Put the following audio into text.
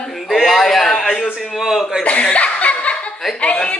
Hindi, Awayan. Ayusin mo. Kahit Ay, Ay,